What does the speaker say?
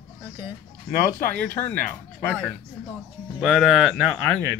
Okay. No, it's not your turn now. It's my turn. But now I'm going to